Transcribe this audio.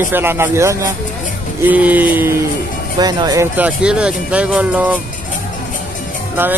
La navideña. Y bueno, aquí les entrego la